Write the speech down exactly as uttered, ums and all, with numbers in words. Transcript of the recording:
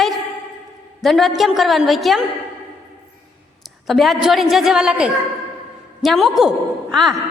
દંડવત કેમ કરવાનું હોય? કેમ? તો બે હાથ જોડીને જે જેવા લાગે ત્યાં મૂકું. આ.